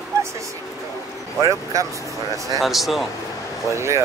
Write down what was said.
Πας εσύ. Ωραίο πουκάμισο φοράς, ε. Ευχαριστώ. Πολύ.